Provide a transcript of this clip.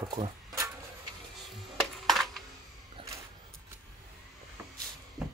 Такое.